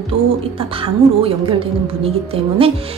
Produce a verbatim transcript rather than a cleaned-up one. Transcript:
또 이따 방으로 연결되는 문이기 때문에.